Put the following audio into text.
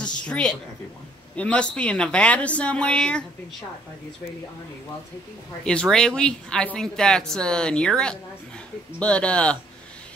Strip. It must be in Nevada somewhere. Have been shot by the Israeli army while taking part. Israeli? I think that's in Europe. But,